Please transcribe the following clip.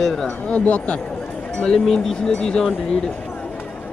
బొక్క మళ్ళీ మేము తీసిందే తీసామంటాడు వీడు.